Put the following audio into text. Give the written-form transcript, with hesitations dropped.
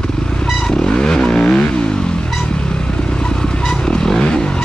(no speech)